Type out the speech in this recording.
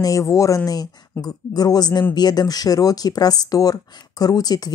Вороны, грозным бедам широкий простор, крутит.